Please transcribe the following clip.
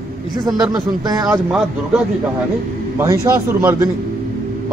इसी संदर्भ में सुनते हैं आज माँ दुर्गा की कहानी महिषासुर मर्दिनी।